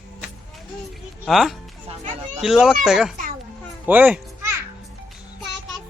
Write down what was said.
हा किल्ला बघताय का? होय.